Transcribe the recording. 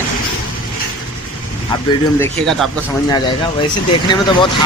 आप वीडियो में देखिएगा तो आपको समझ में आ जाएगा। वैसे देखने में तो बहुत।